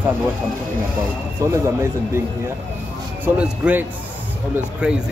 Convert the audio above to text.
Understand what I'm talking about. It's always amazing being here. It's always great, always crazy.